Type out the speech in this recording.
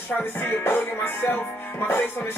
Trying to see a billion myself. My face on the